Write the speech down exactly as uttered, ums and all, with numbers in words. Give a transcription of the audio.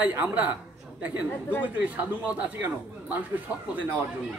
তাই আমরা দেখেন যুগে যুগে সাধু মত আছে কেন? মানুষকে সৎ পথে নেওয়ার জন্য।